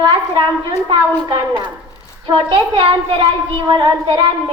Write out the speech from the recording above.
रामजुन था उनका नाम। छोटे से अंतराल जीवन अंतराल में।